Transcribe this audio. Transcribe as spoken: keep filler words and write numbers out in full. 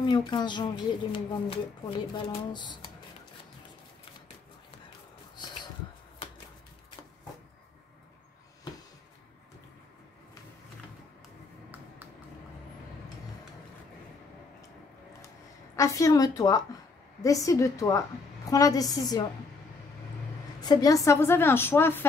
Au quinze janvier deux mille vingt-deux pour les balances. Affirme-toi, décide-toi, prends la décision. C'est bien ça, vous avez un choix à faire.